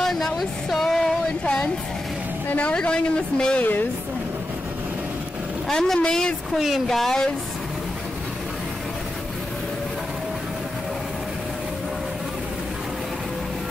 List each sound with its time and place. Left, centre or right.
0.0 s a sound: centre
2.5 s speech: centre
5.7 s speech: centre